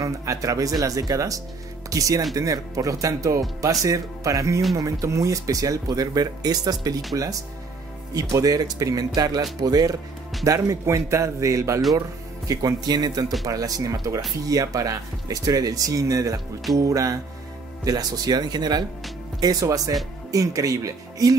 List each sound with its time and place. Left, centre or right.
0.0 s speech: right
8.1 s speech: right
10.4 s speech: right
12.4 s speech: right
19.4 s speech: right